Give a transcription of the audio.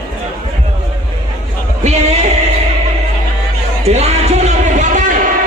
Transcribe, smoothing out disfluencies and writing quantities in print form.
Piye? Dilanjut apa mboten?